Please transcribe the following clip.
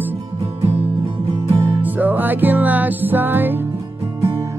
So I can last sight.